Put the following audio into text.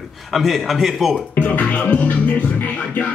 I'm here for it. I'm on a mission. I got.